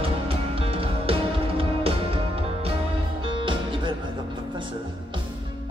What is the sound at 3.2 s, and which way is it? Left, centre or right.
Music, right.